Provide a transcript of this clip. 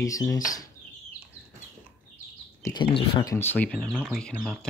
Piece of this. The kittens are fucking sleeping. I'm not waking them up.